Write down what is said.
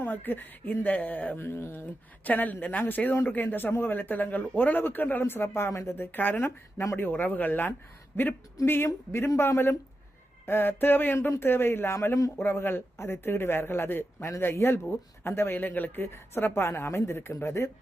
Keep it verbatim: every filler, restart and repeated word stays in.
நமக்கு இந்த சேனல், நாங்கள் செய்து கொண்டிருக்க இந்த சமூக வலைத்தளங்கள் ஓரளவுக்கு என்றாலும் சிறப்பாக அமைந்தது. காரணம் நம்முடைய உறவுகள்தான். விரும்பியும் விரும்பாமலும் அஹ், தேவையென்றும் தேவையில்லாமலும் உறவுகள் அதை தேடுவார்கள். அது மனித இயல்பு. அந்த வகையில் எங்களுக்கு சிறப்பான அமைந்திருக்கின்றது.